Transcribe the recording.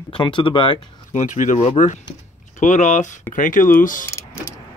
Come to the back, it's going to be the rubber. Pull it off, crank it loose.